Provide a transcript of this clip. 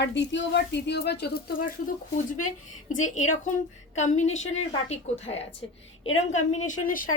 আর দ্বিতীয়বার, তৃতীয়বার, চতুর্থবার শুধু খুঁজবে যে এরকম কম্বিনেশনের বাটিক কোথায় আছে, এরকম কম্বিনেশনের শাড়ি।